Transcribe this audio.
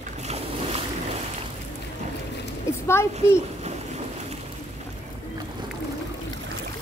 It's 5 feet.